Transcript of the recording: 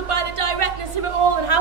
By the directness of it all and how